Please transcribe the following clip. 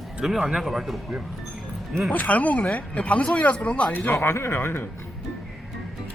냄새 안 나니까 맛있게 먹지. 잘 먹네. 방송이라서 그런 거 아니죠? 아, 아니에요, 아니에요.